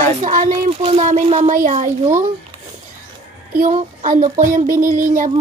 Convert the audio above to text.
Guys, ano yun po namin mamaya yung ano po yung binili niya.